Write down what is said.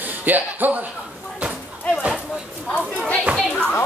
Yeah. Come on.